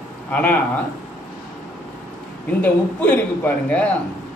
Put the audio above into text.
ஆனால் இந்த உப்பு இருக்கு பாருங்க.